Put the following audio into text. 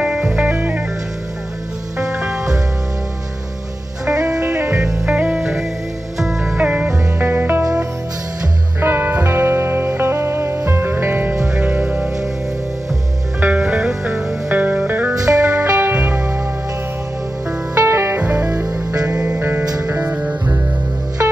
(no speech)